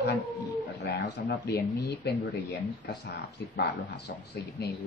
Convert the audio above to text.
ท่านอีกแล้วสำหรับเหรียญนี้เป็นเหรียญกระสาบ10 บาทโลหะ2สีใน